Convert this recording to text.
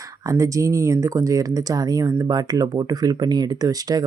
அந்த ஜீனி வந்து கொஞ்சம் இருந்துச்சு, அதையும் வந்து பாட்டிலில் போட்டு ஃபில் பண்ணி எடுத்து வச்சுட்டு.